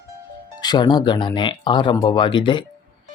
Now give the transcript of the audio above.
ಕ್ಷಣಗಣನೆ ಆರಂಭವಾಗಿದೆ.